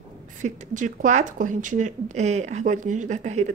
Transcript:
De 4 correntinhas, argolinhas da carreira.